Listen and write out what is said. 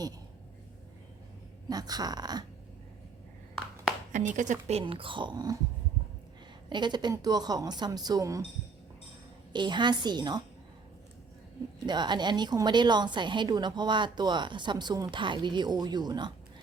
นะคะ อันนี้ก็จะเป็นตัวของ Samsung A54 เนาะ เดี๋ยวอันนี้คงไม่ได้ลองใส่ให้ดูนะ เพราะว่าตัว Samsung ถ่ายวิดีโออยู่เนาะ